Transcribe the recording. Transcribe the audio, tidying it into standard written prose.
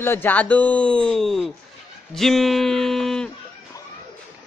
जादू जिम।